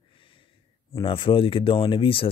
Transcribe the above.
اون افرادی که دعانویس.